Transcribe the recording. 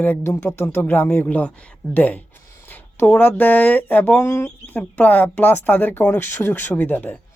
একদম প্রত্যন্ত গ্রামে এগুলো দেয়। তো ওরা দেয় এবং প্লাস তাদেরকে অনেক সুযোগ সুবিধা দেয়।